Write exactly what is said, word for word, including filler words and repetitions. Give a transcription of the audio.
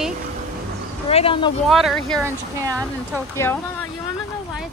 Right on the water here in Japan, in Tokyo. Mama, you wanna know why?